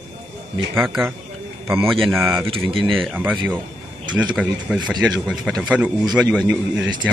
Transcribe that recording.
Mipaka pamoja na vitu vingine ambavyo tunaweza tukavifuatilia tukavipata, mfano uuzwaji wa rest.